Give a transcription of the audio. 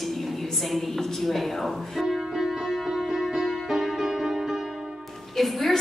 Using the EQAO. If we're